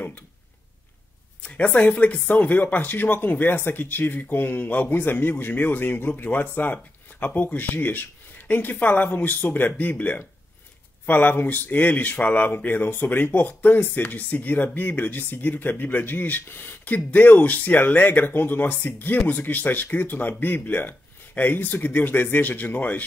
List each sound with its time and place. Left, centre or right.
1.4 s speech: left